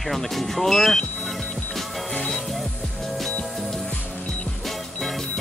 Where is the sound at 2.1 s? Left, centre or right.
Left.